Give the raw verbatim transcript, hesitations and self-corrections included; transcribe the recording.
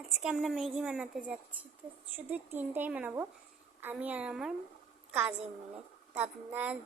আজকে আমরা ম্যাগি বানাতে যাচ্ছি, তো শুধু তিনটাই বানাবো, আমি আর আমার কাজিন মিলে। তো আপনারা।